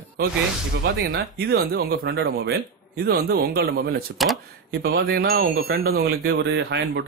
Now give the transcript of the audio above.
Okay, இப்போ பாத்தீங்கன்னா இது வந்து உங்க ஃப்ரெண்டோட மொபைல், இது வந்து உங்களோட மொபைல் வச்சுப்போம். இப்போ பாத்தீங்கன்னா உங்க ஃப்ரெண்ட் வந்து உங்களுக்கு ஒரு ஹேண்ட் போட்டு.